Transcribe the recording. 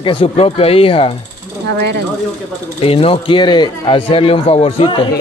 Que su propia hija. A ver. Y no quiere hacerle un favorcito.